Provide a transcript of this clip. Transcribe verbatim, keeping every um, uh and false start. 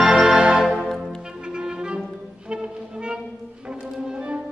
(no speech)